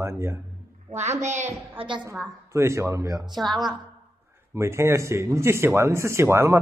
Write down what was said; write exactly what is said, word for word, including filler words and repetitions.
你完呗，还干什么？作业写完了没有？写完了。每天要写，你就写完了，你是写完了吗？